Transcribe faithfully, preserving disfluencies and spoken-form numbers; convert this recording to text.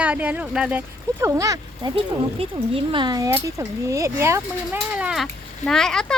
ดาวเดือนลูกดาวเดือนพี่ถุงอ่ะไหนพี่ถุงพี่ถุงยิ้มไหมอะพี่ถุงยิ้มเดี๋ยวมือแม่ล่ะไหนเอาต่อ